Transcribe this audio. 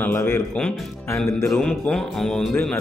நல்லாவே இருக்கும். அண்ட் இந்த ரூமுக்கும் அவங்க வந்து